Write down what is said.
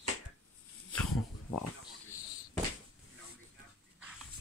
Wow.